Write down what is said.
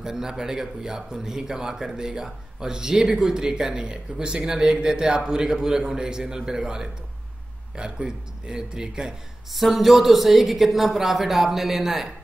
करना पड़ेगा, कोई आपको नहीं कमा कर देगा। और ये भी कोई तरीका नहीं है कि कोई सिग्नल एक देते हैं आप पूरे का पूरा अकाउंट एक सिग्नल पे लगा लेते हो। यार कोई तरीका है, समझो तो सही कि कितना प्रॉफिट आपने लेना है।